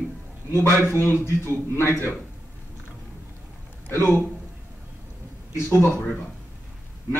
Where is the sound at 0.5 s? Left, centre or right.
Left.